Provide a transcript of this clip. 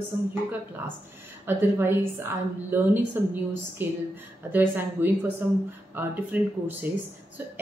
Some yoga class, otherwise I'm learning some new skill, otherwise I'm going for some different courses. So.